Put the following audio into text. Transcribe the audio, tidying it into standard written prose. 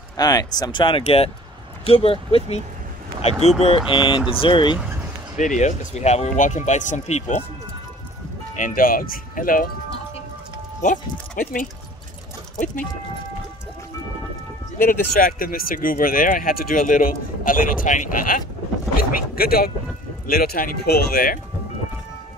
All right, so I'm trying to get Goober with me. A Goober and Zuri video, because we're walking by some people and dogs. Hello. Walk with me. With me. A little distracted, Mr. Goober there. I had to do a little tiny, with me, good dog. Little tiny pull there.